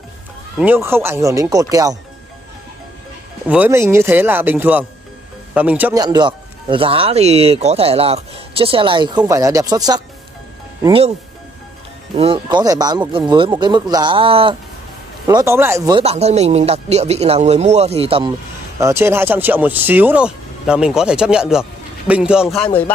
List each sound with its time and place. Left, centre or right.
0.6 s speech: centre
3.4 s speech: centre
6.0 s speech: centre
12.2 s speech: centre